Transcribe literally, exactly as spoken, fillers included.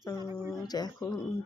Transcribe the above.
তো এখন।